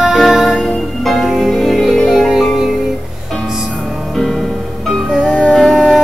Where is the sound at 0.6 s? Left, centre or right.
Centre.